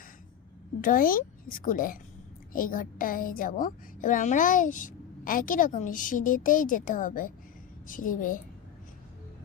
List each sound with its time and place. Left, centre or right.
0.8 s a woman's voice: left